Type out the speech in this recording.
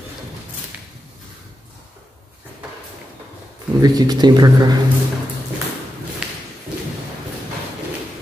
Vamos ver o que que tem pra cá.